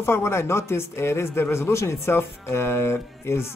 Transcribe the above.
Far what I noticed, it is the resolution itself is